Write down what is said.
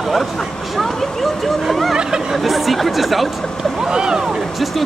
God. How did you do that? The secret is out. Just don't.